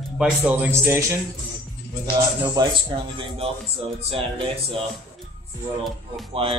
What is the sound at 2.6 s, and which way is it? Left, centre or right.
Speech, centre.